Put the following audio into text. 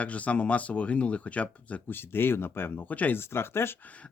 Так же само масово гинули хоча б за якусь ідею, напевно. Хоча і за страх теж.